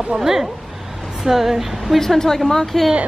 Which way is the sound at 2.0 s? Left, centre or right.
Centre.